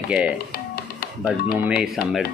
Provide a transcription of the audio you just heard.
Ke bazlome